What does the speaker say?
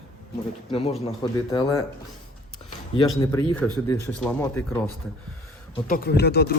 Може, тут не можна ходити, але я ж не приїхав сюди щось ламати і красти. Отак виглядає.